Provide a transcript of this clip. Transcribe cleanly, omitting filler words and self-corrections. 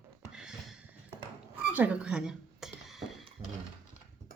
Dlaczego, kochanie?